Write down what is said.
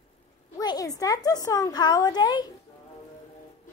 Wait, is that the song Holiday?